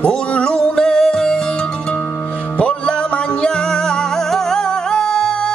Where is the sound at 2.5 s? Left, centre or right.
Left.